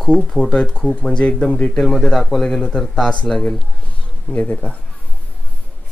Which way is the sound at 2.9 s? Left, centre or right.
Centre.